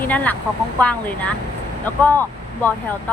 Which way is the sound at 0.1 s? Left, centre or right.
Centre.